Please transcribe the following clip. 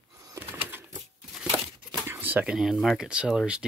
Secondhand market sellers.